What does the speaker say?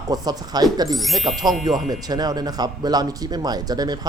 กด Subscribe กระดิ่งให้กับช่อง Your Helmet Channel ด้วยนะครับ เวลามีคลิปใหม่ๆจะได้ไม่พลาด